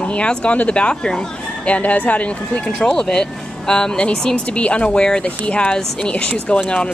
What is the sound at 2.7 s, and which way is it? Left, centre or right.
Speech, centre.